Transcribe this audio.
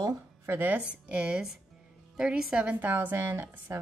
For this is 37,700.